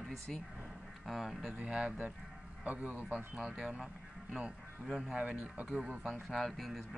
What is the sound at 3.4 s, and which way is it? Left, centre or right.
Speech, centre.